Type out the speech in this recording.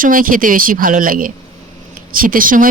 সময় খেতে বেশি ভালো লাগে। শীতের সময়।